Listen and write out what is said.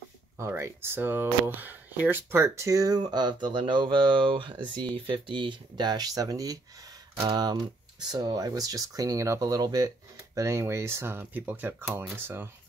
Alright, so here's part two of the Lenovo Z50-70. So I was just cleaning it up a little bit, but anyways, people kept calling, so.